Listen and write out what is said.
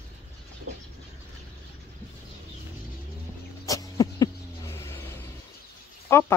Opa.